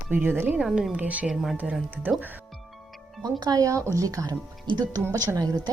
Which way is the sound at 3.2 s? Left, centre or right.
Right.